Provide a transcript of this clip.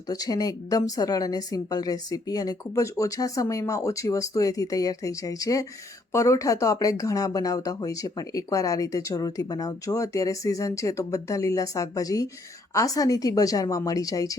તો છે ને એકદમ સરળ અને સિમ્પલ રેસીપી અને ખૂબ જ ઓછા સમયમાં ઓછી વસ્તુએથી તૈયાર થઈ જાય છે. પરોઠા તો આપણે ઘણા બનાવતા હોય છે, પણ એકવાર આ રીતે જરૂરથી બનાવજો. અત્યારે સિઝન છે તો બધા લીલા શાકભાજી આસાનીથી બજારમાં મળી જાય છે.